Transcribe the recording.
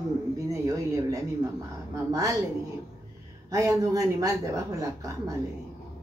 Vine yo y le hablé a mi mamá. Mamá, le dije, ahí anda un animal debajo de la cama, le dije.